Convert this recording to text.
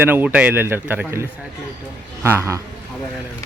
ಜನ ಊಟ ಎಲ್ಲೆಲ್ಲಿ ಇರ್ತಾರೆ ಇಲ್ಲಿ? ಸ್ಯಾಟ್ಲೈಟು. ಹಾಂ ಹಾಂ. ಆ ಭಾಗ ಎಲ್ಲ ಇರುತ್ತೆ.